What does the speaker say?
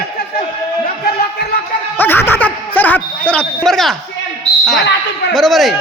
बघ, हात हात हात सर, हात सर, हात बरं का? हा, बरोबर आहे.